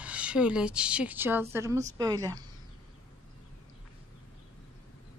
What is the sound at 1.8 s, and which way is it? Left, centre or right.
Speech, centre.